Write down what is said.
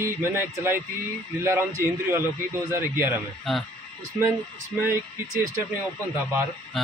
मैंने एक चलाई थी लीलाराम जी इंद्री वालों की 2011 में। हाँ। उसमें एक पीछे स्टेपनी ओपन था बाहर।